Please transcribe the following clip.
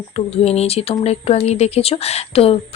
টুক ধুয়ে নিয়েছি, তোমরা একটু আগেই দেখেছো। তো।